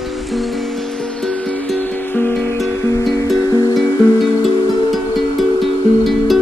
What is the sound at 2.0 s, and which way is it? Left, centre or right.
Music, left.